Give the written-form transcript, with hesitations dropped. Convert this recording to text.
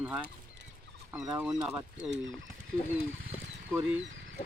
হয়। আমরা অন্য আবার এই চুরি করি।